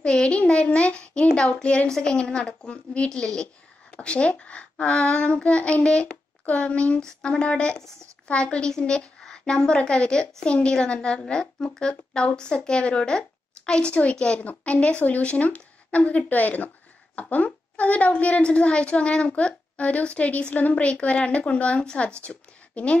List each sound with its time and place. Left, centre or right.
0.0 s a child's voice: centre
7.0 s a child's voice: centre